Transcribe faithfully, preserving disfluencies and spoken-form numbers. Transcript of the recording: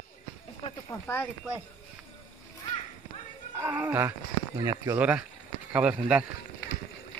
Es para tu compadre, pues. Está doña Teodora, acaba de ofrendar.